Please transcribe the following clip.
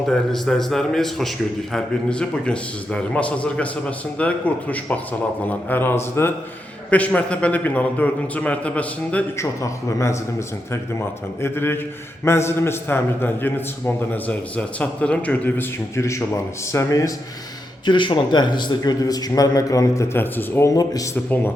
Dəyərli izləyicilərimiz, xoş gördük hər birinizi. Bu gün sizləri Masazır qəsəbəsində Qurtuluş Bağçalı adlanan ərazidə 5 mərtəbəli binanın 4-cü mərtəbəsində 2 otaqlı mənzilimizin təqdimatını edirik. Mənzilimiz təmirdən yeni çıxıb, onda nəzərinizə çatdırım. Gördüyünüz kimi giriş olan hissəmiz, giriş olan dəhlizdə gördüyünüz kimi mərmər qranitlə təchiz olunub, istipolla.